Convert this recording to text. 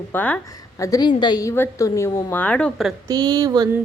ಅದರಿಂದ ಇವತ್ತು ನೀವು ಮಾಡೋ ಪ್ರತಿ ಒಂದು.